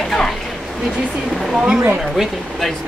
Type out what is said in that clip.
Did you see the You can go in there with him.